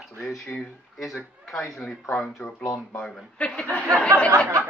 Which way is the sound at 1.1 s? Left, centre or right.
Centre.